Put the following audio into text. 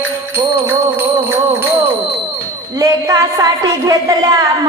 हो हो हो हो हो. लेकासाठी घेतल्या.